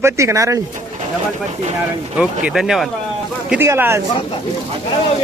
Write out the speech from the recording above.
पत्ती का नारळी? डबल पत्ती नारळी. ओके, धन्यवाद. किती गेला आज?